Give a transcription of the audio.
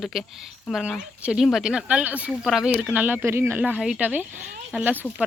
இருக்குது. பாருங்க, செடியும் பார்த்தீங்கன்னா நல்லா சூப்பராகவே இருக்குது. நல்லா பெரிய, நல்லா ஹைட்டாகவே நல்லா சூப்பராக.